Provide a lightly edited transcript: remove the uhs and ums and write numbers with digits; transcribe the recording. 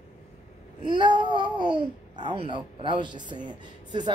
No, I don't know, but I was just saying, since I